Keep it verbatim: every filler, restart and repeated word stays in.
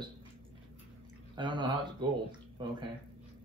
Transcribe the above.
I don't know how it's gold. Okay.